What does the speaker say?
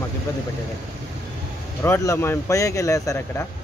మాకు ఇబ్బంది పెట్టేది. రోడ్లో మేము పోయేకే లేదు సార్ అక్కడ.